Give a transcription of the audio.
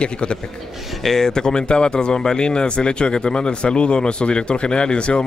A Xicotepec. Te comentaba tras bambalinas el hecho de que te manda el saludo nuestro director general, licenciado.